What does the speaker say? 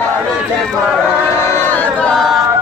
Forever.